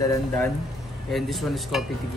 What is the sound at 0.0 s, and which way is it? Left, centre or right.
A man's voice, centre.